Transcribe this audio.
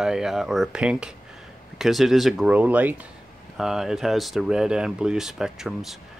Or a pink, because it is a grow light. It has the red and blue spectrums.